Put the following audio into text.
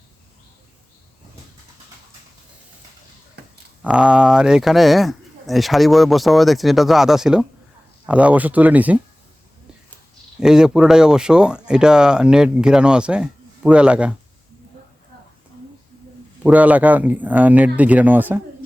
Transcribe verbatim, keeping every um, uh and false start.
আর এখানে এই শাড়ি বস্তা দেখছেন, এটা তো আদা ছিল, আদা অবশ্য তুলে নিছি। এই যে পুরোটাই অবশ্য এটা নেট ঘেরানো আছে, পুরো এলাকা পুরো এলাকা নেট দিয়ে ঘেরানো আছে।